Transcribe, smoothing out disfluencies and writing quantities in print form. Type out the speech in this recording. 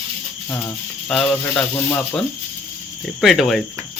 हां, पालापाचोळा टाकून मग आपण ते पेटवायचं.